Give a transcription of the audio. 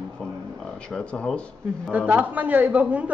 Vom Schweizer Haus. Da darf man ja über 100